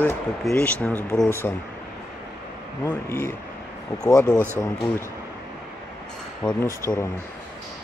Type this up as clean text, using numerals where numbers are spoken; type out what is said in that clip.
Поперечным сбросом. Ну и укладываться он будет в одну сторону.